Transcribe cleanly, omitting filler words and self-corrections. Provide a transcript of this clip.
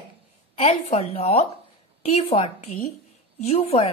L for log, T for tree, U for